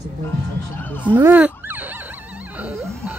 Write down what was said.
Moo.